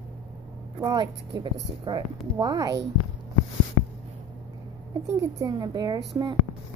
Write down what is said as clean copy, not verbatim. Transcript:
Well, I like to keep it a secret. Why? I think it's an embarrassment.